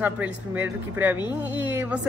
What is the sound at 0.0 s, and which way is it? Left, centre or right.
Speech, centre.